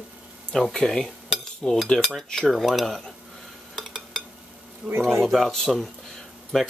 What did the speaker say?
Okay, it's a little different. Sure, why not? We're all about some Mexican.